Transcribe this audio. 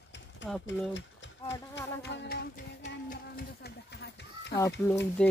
आप लोग।